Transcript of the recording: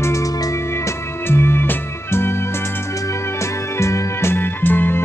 (no speech)